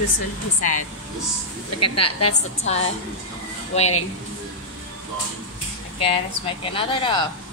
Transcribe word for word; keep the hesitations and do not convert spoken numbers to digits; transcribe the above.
He said, look at that, that's the Thai waiting. Okay, let's make another dough.